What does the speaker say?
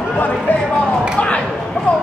But it came out on fire. Come on.